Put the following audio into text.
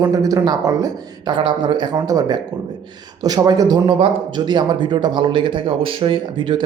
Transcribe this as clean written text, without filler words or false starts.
ঘন্টার ভিতরে না পারলে টাকাটা আপনার অ্যাকাউন্টে আবার ব্যাক করবে। তো সবাইকে ধন্যবাদ। যদি আমার ভিডিওটা ভালো লেগে থাকে অবশ্যই ভিডিওতে।